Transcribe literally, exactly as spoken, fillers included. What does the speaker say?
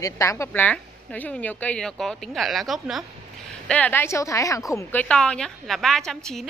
Đến tám cặp lá. Nói chung là nhiều cây thì nó có tính cả lá gốc nữa. Đây là đai châu Thái hàng khủng cây to nhá, là ba trăm chín.